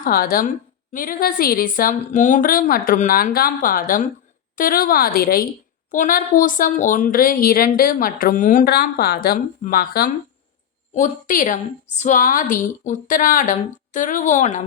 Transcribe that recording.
பாதம், மிருகசீரிசம் 3 மற்றும் 4ஆம் பாதம், திருவாதிரை, புனர்பூசம் 1, 2 மற்றும் 3ஆம் பாதம், மகம், உத்திரம், சுவாதி, உத்திராடம், திருவோணம்.